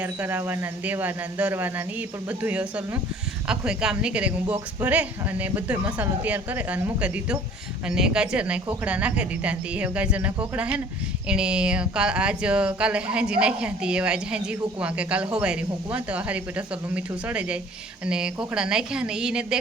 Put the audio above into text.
કરાવવાના ને દેવાના ને દરવાના ને એ પણ બધું અસલનું આખું કામ નીકળે. હું બોક્સ ભરે અને બધો મસાલો તૈયાર કરે અને મૂકી દીધો અને ગાજરના ખોખડા નાખી દીધા હતી. એ ગાજરના ખોખડા હે ને એણે આજ કાલે હાંજી નાખ્યા હતી, એ આજ હાંજી હુકવા કે કાલે હવારે હુકવા, તો હારી પેટ અસલનું મીઠું સડે જાય. અને ખોખડા નાખ્યા ને એને.